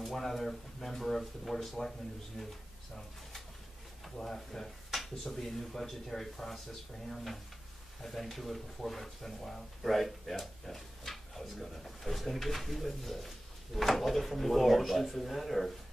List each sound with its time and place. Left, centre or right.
0.0 s speech: centre
4.0 s speech: centre
8.0 s speech: centre